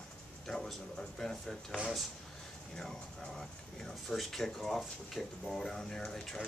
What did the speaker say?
That was a benefit to us. You know, first kickoff, we kicked the ball down there. They tried.